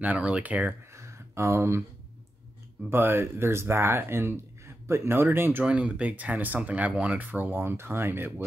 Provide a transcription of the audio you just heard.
And I don't really care. But there's that, but Notre Dame joining the Big Ten is something I've wanted for a long time.